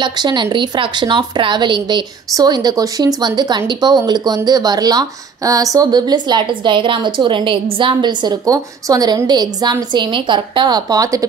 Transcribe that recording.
Reflection and refraction of travelling wave. So இந்த questions வந்து கண்டிப்பாக உங்களுக்கு வந்து வரலாம். ஸோ பிப்லிஸ் லேட்டிஸ் டயக்ராம் வச்சு ஒரு ரெண்டு எக்ஸாம்பிள்ஸ் இருக்கும். ஸோ அந்த ரெண்டு எக்ஸாம்பிள்ஸையுமே கரெக்டாக பார்த்துட்டு.